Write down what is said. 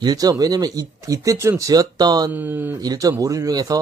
왜냐면 이때쯤 지었던 1.5륜 중에서.